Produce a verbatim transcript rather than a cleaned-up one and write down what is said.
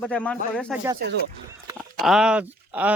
બધા માણસો વેસાઈ જશે. જો આ આ.